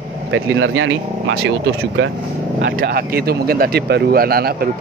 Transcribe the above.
Bedlinernya nih masih utuh juga. Ada aki itu mungkin tadi baru anak-anak baru.